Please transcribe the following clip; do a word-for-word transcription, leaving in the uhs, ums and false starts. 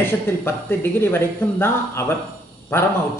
மேஷத்தில் பத்து டிகிரி வரைக்கும் தான் அவர் பரம உச்ச.